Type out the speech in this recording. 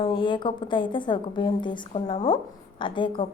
ఏ కప్పుతో అయితే సగ్గుబియ్యం తీసుకున్నామో అదే కప్పు.